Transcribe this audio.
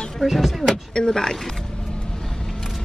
Where's your sandwich? In the bag.